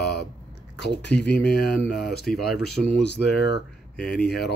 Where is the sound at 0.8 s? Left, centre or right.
Left.